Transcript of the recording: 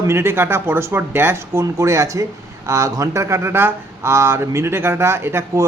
মিনিটে কাঁটা পরস্পর ড্যাশ কোণ করে আছে। ঘন্টার কাঁটাটা আর মিনিটের কাঁটাটা এটা।